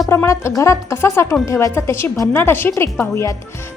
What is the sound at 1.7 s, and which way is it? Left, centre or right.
A woman's voice, left.